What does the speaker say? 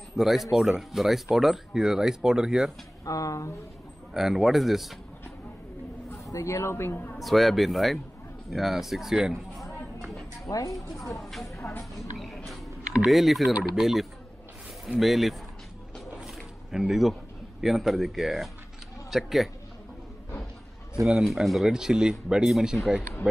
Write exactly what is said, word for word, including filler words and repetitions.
The rice powder, the rice powder here, rice powder here. Uh, And what is this? The yellow bean. Soybean, right? Yeah, six yuan. Why? Bay leaf ಇದೆ ನೋಡಿ, bay leaf, bay leaf. And ಇದು ಏನಂತಾರೆ ಇದಕ್ಕೆ, ಚಕ್ಕೆ, cinnamon and red chilli, Byadgi ಮೆಣಸಿನ್ಕಾಯಿ.